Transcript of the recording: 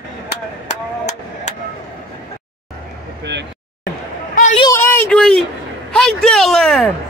Are you angry? Hey, Dylan!